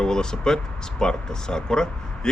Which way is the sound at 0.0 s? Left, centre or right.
Centre.